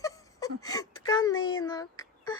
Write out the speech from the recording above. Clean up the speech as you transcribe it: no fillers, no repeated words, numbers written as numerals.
Тканинок.